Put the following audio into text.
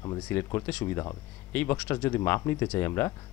আমাদের সিলেক্ট করতে সুবিধা হবে। এই বক্সটার যদি মাপ নিতে চাই আমরা,